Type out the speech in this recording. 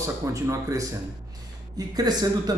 Continuar crescendo. E crescendo também.